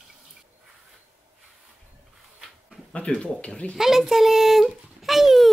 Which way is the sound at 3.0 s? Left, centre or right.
Left.